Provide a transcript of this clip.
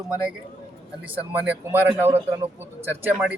ಮನೆಗೆ ಅಲ್ಲಿ ಸನ್ಮಾನ್ಯ ಕುಮಾರಣ್ಣ ಅವ್ರ ಹತ್ರನೂ ಕೂತು ಚರ್ಚೆ ಮಾಡಿ.